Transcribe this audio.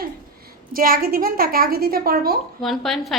যে আগে দিবেন তাকে আগে দিতে পারবো। 1.5।